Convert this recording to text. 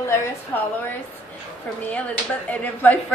Hilarious followers, for me, Elizabeth, and if my